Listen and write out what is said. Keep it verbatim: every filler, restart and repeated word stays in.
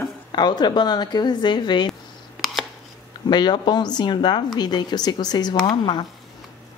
A outra banana que eu reservei. O melhor pãozinho da vida aí, que eu sei que vocês vão amar.